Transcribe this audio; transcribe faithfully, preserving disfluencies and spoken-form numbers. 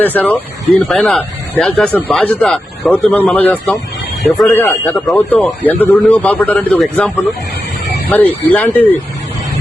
చేశారో దీనిపైన తేల్చాల్సిన బాధ్యత ప్రభుత్వం మీద మనం చేస్తాం. డెఫినెట్ గా గత ప్రభుత్వం ఎంత దుర్వినియోగం పాల్పడ్డారంటే ఇది ఒక ఎగ్జాంపుల్. మరి ఇలాంటివి.